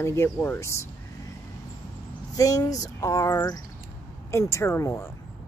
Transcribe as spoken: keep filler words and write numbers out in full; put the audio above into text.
To get worse. Things are in turmoil.